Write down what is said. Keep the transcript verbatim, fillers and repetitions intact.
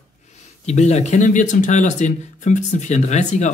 Die Bilder kennen wir zum Teil aus den fünfzehnhundertvierunddreißiger.